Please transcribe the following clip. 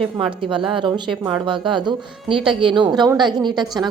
Shape ಮಾಡ್ತೀವಲ್ಲ, round shape ಮಾಡುವಾಗ ಅದು ನೀಟಾಗಿ ಏನು ರೌಂಡಾಗಿ ನೀಟಾಗಿ ಚೆನ್ನಾಗಿ.